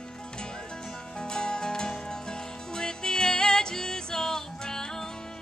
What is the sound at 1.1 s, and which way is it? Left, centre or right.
Music, centre.